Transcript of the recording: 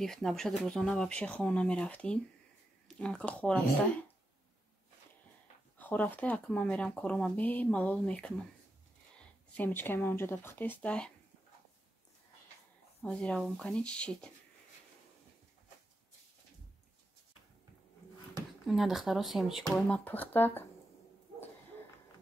Лифт набошад, рӯзона вообще хона мерафтин. Ака хо рафта. Хо рафта, ака ман мерам, корома бемалол мекунам. Семечкаи ман онҷода пухтестай. Ҳозир равом кани чичид. Ина, духтаро, семечкаҳои ма пухтак.